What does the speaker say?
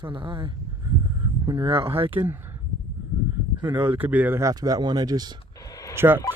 On the eye when you're out hiking. Who knows, it could be the other half of that one I just chucked.